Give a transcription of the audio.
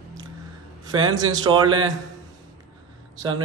Fans installed हैं सामने।